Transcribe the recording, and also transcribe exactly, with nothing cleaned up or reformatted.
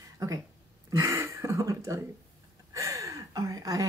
Okay, I want to tell you. All right, I.